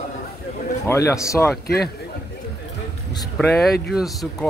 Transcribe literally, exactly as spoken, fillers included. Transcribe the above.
Olha só aqui os prédios, o